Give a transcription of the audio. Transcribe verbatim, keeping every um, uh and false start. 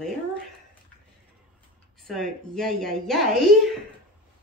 There. So yay, yay, yay.